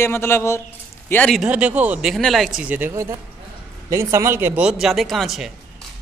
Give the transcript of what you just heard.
मतलब। और यार इधर देखो, देखने लायक चीज़ है, देखो इधर, लेकिन संभल के, बहुत ज़्यादा कांच है।